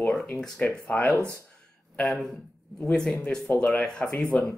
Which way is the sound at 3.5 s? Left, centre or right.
Centre.